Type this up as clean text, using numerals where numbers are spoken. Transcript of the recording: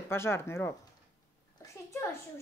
Пожарный Роб. Сейчас.